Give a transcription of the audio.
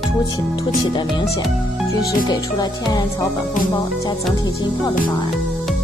凸起的明显，军师给出了天然草本封包加整体浸泡的方案。